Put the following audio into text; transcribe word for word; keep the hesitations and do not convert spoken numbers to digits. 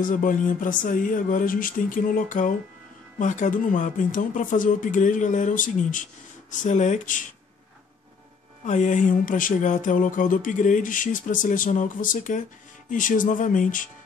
A bolinha para sair, agora a gente tem que ir no local marcado no mapa. Então, para fazer o upgrade, galera, é o seguinte: Select, aí R um para chegar até o local do upgrade, X para selecionar o que você quer e X novamente.